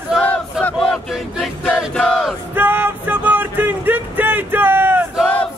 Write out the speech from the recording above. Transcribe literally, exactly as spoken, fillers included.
Stop supporting dictators! Stop supporting dictators! Stop.